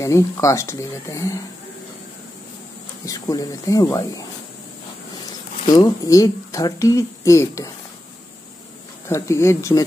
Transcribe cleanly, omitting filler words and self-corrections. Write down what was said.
यानी कास्ट ले लेते हैं, इसको ले लेते हैं वाई। तो एक 38 जो।